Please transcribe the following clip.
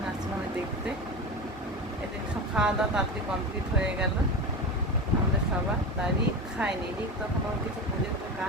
নার্সিংহোমে দেখতে। এটা সব খাওয়া দাওয়া তাড়াতাড়ি কমপ্লিট হয়ে গেল আমাদের সবার। তা রিক খায়নি, রিক তখন ওর কিছু প্রজেক্টের কাজ।